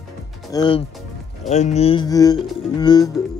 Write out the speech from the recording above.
And I need this.